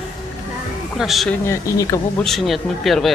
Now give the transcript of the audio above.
Украшения. И никого больше нет. Мы первые.